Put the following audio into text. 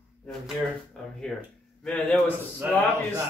I'm here. I'm here. Man, that was the sloppiest.